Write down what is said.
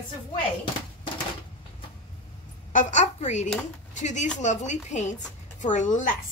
Way of upgrading to these lovely paints for less.